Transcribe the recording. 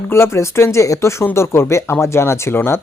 গোলাপ রেস্টুরেন্ট যে এত সুন্দর করবে আমার জানা ছিল না।